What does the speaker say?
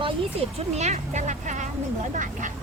120 ชุดเนี้ยจะราคา 100 บาทค่ะ